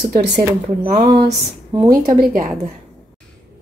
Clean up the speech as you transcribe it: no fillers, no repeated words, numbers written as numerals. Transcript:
Torceram por nós. Muito obrigada.